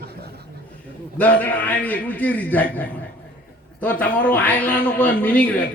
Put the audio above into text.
10 જણા આઈને એકલું કેવી રીતે જાય? તો તમારો આયલાનો કોઈ મિનિંગ રહેતો.